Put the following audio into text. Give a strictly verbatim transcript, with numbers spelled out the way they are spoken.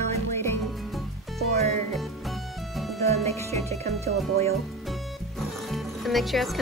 Now I'm waiting for the mixture to come to a boil. The mixture has come.